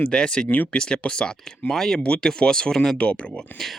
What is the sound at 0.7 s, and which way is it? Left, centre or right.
Speech, left.